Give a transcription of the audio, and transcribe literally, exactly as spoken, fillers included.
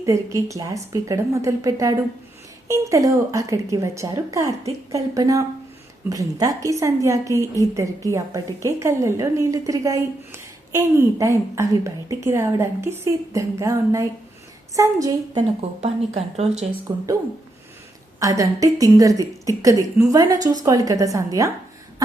ఇద్దరికి క్లాస్ పీకడం మొదలుపెట్టాడు. ఇంతలో అక్కడికి వచ్చారు కార్తిక్, కల్పన. బృందాకి సంధ్యాకి ఇద్దరికి అప్పటికే కళ్ళల్లో నీళ్లు తిరిగాయి. ఎనీ టైం అవి బయటికి రావడానికి సిద్ధంగా ఉన్నాయి. సంజయ్ తన కోపాన్ని కంట్రోల్ చేసుకుంటూ, అదంటే తింగర్ది, తిక్కది, నువ్వైనా చూసుకోవాలి కదా సంధ్య.